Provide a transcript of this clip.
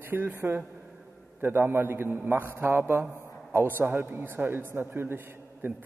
Hilfe der damaligen Machthaber, außerhalb Israels natürlich, den